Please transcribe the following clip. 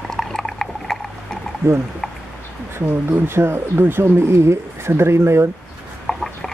Yun. So doon siya umiihi sa drain na yon.